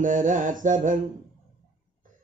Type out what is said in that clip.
नरासभं।